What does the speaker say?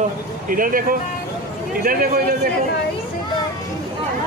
इधर देखो, इधर देखो, इधर देखो।